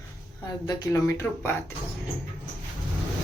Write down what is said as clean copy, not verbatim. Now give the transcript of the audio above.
ಅರ್ಧ ಕಿಲೋಮೀಟ್ರ್ ಉಪ್ಪಾತೆ.